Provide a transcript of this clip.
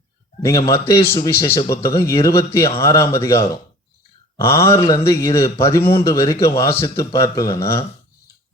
நீங்கள் மத்தேயு சுவிசேஷ புத்தகம் 26ஆம் அதிகாரம் 6லேருந்து 13 வரைக்கும் வாசித்து பார்ப்பீங்கன்னா,